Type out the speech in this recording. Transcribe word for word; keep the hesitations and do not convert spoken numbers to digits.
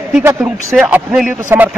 व्यक्तिगत रूप से अपने लिए तो समर्थन।